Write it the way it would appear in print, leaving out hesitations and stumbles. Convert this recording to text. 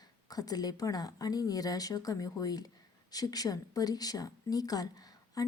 खचलेपणा आणि निराशा कमी होईल. शिक्षण, परीक्षा, निकाल आणि.